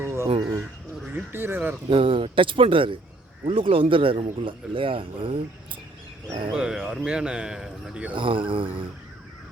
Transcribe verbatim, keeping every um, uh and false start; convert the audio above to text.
ம், ம். ஒரு இன்டீரியராக இருக்கும். டச் பண்ணுறாரு, உள்ளுக்குள்ளே வந்துடுறாரு நமக்குள்ளே இல்லையா? ஆ. ரொம்ப அருமையான நடிகர். ஆ ஆ ஆ.